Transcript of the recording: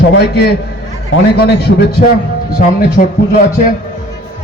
সবাইকে অনেক অনেক শুভেচ্ছা। সামনে ছট পুজো আছে।